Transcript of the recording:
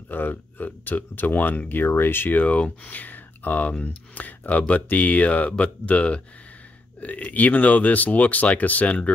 to 1 gear ratio. But even though this looks like a